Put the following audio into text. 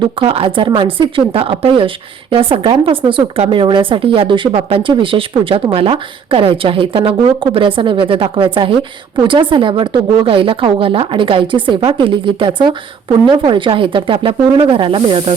दुःख, आजार, मानसिक चिंता, अपयश या सगळ्यांपासून सुटका मिळवण्यासाठी या दिवशी बाप्पांची विशेष पूजा तुम्हाला करायची आहे. त्यांना गुळ खोबऱ्याचा नैवेद्य दाखवायचा आहे. पूजा झाल्यावर तो गुळ गाईला खाऊ घाला आणि गायीची सेवा केली की त्याचं पुण्यफळ जे आहे तर ते आपल्या पूर्ण घराला मिळत.